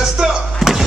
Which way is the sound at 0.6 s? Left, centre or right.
Centre.